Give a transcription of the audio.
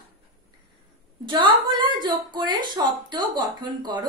জ ফলা যোগ করে শব্দ গঠন করো।